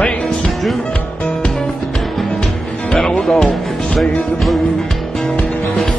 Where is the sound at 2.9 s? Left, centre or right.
Left.